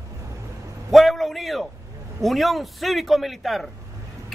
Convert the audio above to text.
Pueblo Unido, Unión Cívico-Militar.